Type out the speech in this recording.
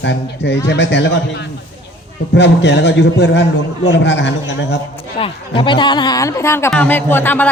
ตันใช่ไหมแต่แล้วก็ทีม พระผู้แก่แล้วก็ยูทูบเบอร์ทุกท่านร่วมรับประทานอาหารร่วมกันนะครับ ไปเราไปทานอาหารไปทานกับข้าวแม่ครัวทำอะไร